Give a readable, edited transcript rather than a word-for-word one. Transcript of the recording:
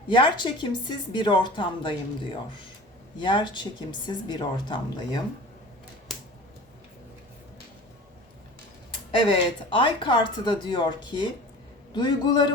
Yer çekimsiz bir ortamdayım diyor. Yer çekimsiz bir ortamdayım. Evet, ay kartı da diyor ki duygularım.